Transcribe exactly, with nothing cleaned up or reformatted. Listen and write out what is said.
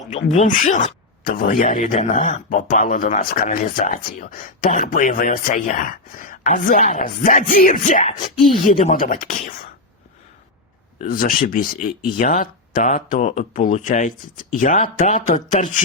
Вообще, твоя рідина попала до нас в каналізацію. Так появився я. А зараз затімся і їдемо до батьків. Зашибісь, я, тато, получається, я, тато, торчі.